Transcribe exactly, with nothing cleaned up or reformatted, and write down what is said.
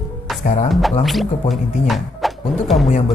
Sekarang langsung ke poin intinya. Untuk kamu yang baru